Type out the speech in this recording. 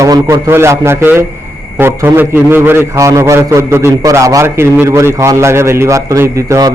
দমন করতে হলে আপনাকে প্রথমে কৃমির বড়ি খাওয়ানোর পরে 14 দিন পর আবার কৃমির বড়ি খাওয়ান লাগে, লিভার টনিক দিতে হবে।